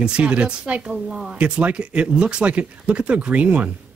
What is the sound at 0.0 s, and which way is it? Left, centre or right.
Speech, centre.